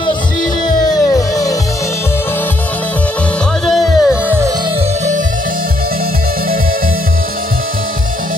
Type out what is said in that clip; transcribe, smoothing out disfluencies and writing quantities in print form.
Sine! Haydi!